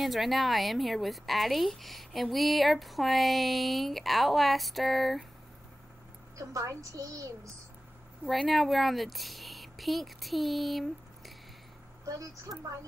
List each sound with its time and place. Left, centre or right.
0.0 s a woman's voice: centre
6.3 s a woman's voice: right
8.3 s a woman's voice: centre
12.1 s a woman's voice: right